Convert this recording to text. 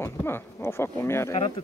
Bun, mă, au făcut miere. Arată.